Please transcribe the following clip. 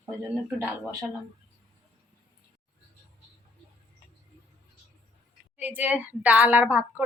ওই জন্য একটু ডাল বসালাম। এই যে ডাল আর ভাত।